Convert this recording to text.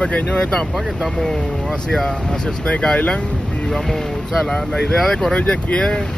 Pequeño de Tampa, que estamos hacia Snake Island y vamos, o sea, la idea de correr jet ski es